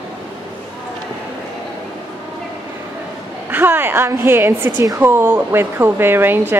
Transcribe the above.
Hi, I'm here in City Hall with Kulveer Ranger.